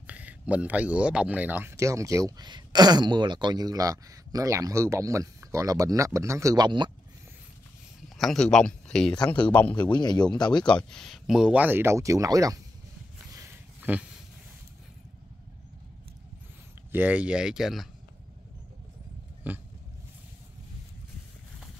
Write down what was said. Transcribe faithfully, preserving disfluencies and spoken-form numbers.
Mình phải rửa bông này nọ chứ không chịu. Mưa là coi như là nó làm hư bông mình, gọi là bệnh á, bệnh thán thư bông á. Thán thư bông thì thán thư bông thì quý nhà vườn chúng ta biết rồi, mưa quá thì đâu chịu nổi đâu. Về về trên.